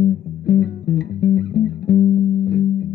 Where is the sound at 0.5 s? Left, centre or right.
Left.